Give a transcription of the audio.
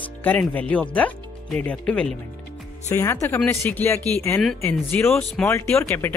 Current value of the radioactive element. So यहाँ तक हमने सीख लिया कि N, N0, small t और कैपिटल।